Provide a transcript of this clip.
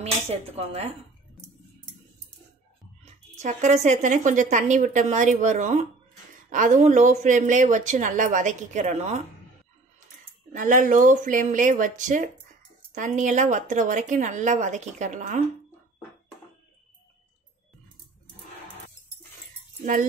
கம்மியாக சேர்த்துக்கோங்க. சர்க்கரை சேர்த்தோன்னே கொஞ்சம் தண்ணி விட்ட மாதிரி வரும். அதுவும் லோ ஃப்ளேம்லேயே வச்சு நல்லா வதக்கிக்கிறணும். நல்லா லோ ஃப்ளேம்லேயே வச்சு தண்ணியெல்லாம் வத்துற வரைக்கும் நல்லா வதக்கிக்கிறலாம். நல்லா.